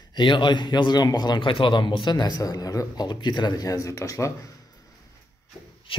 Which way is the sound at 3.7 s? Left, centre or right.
Left.